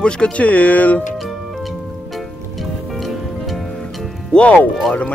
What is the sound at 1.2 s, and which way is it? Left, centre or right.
Music, centre.